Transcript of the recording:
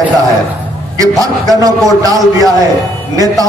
कहता है कि भक्तगणों को डाल दिया है नेता।